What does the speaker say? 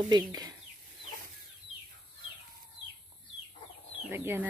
Tubig. Lagyan.